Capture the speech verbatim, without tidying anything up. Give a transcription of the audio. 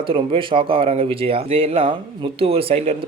ரொம்பவே ஷாக் ஆகுறாங்க விஜயா. இதையெல்லாம் முத்து ஒரு சைட்ல இருந்து.